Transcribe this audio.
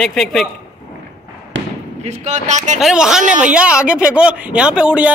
फेंक फेंक फेंक। किसको ताकत? अरे वहां नहीं भैया, आगे फेंको, यहाँ पे उड़ जाए।